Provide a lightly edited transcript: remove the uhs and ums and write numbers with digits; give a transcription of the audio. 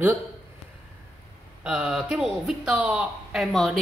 Nước. Cái bộ Victor MD.